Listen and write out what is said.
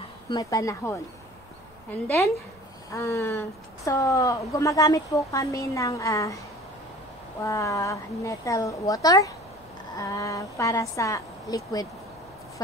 May panahon. And then, so gumagamit po kami ng nettle water para sa liquid.